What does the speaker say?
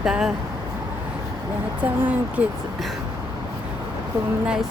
네, 화창한 봄 날씨.